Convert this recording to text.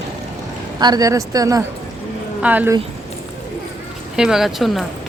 अर्ध्या रस्त्यानं आलोय. हे बघा चुना.